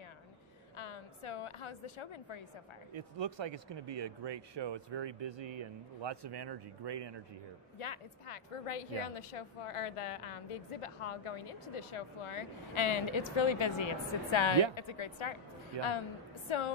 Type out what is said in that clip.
So how's the show been for you so far? It looks like it's going to be a great show. It's very busy and lots of energy, great energy here. Yeah, it's packed. We're right here on the show floor, or the exhibit hall going into the show floor, and it's really busy. It's a great start. Yeah. So